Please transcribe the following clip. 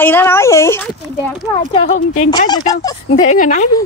Nó nói gì? Chị đẹp quá cho hôn chị cái được không? Thiện hồi nãy.